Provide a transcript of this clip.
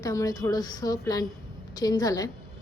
त्यामुळे थोडंसं plan change झाला आहे.